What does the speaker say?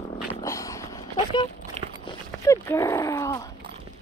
Let's go. Good girl.